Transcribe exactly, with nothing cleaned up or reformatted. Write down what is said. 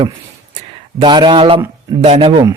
ധാരാളം ധനവും.